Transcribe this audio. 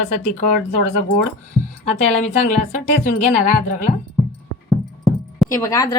थोडासा तिखट, थोडासा गोड. आता याला मी चांगलं असं ठेचून घेणार आहे अद्रकला. हे बघा, अद्रक.